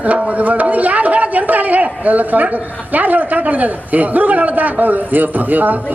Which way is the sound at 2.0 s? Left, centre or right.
Right.